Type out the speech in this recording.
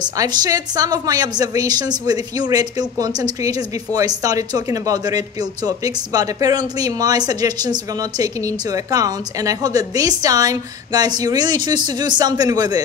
I've shared some of my observations with a few Redpill content creators before I started talking about the Redpill topics, but apparently my suggestions were not taken into account, and I hope that this time, guys, you really choose to do something with it.